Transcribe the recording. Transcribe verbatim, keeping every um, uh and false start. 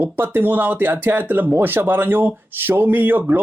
മുപ്പത്തിമൂന്നാമത്തെ അധ്യായത്തിൽ മോശ പറഞ്ഞു, "Show me your glory."